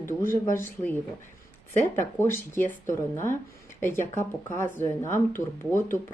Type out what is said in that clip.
Дуже важливо. Це також є сторона, яка показує нам турботу.